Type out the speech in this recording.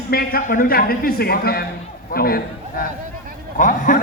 เมตรครับอนุญาตเป็นพิเศษครับ บ่แมนนะขอ